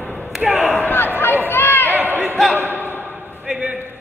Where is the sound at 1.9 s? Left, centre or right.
Right.